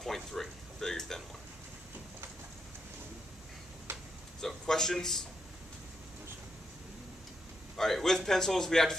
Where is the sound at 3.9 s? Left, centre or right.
Right.